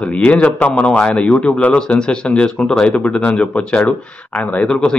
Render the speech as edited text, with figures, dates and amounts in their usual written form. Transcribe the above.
అసలు ఏం చెప్తాం మనం? ఆయన యూట్యూబ్లలో సెన్సేషన్ చేసుకుంటూ రైతు బిడ్డని చెప్పొచ్చాడు. ఆయన రైతుల కోసం.